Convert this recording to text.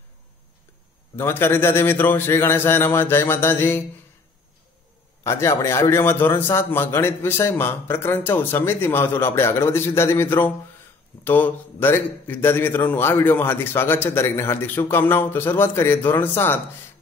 નમસ્કાર વિદ્યાર્થી મિત્રો, શ્રી ગણેશાય નમઃ, જય માતાજી. આજે આપણે આ વિડીયોમાં ધોરણ 7માં ગણિત વિષયમાં પ્રકરણ 14 સમિતિમાં થોડું આપણે આગળ વધીશું વિદ્યાર્થી મિત્રો. તો દરેક વિદ્યાર્થી મિત્રોનું આ વિડીયોમાં હાર્દિક સ્વાગત છે, દરેકને હાર્દિક શુભકામનાઓ. તો શરૂઆત કરીએ ધોરણ 7.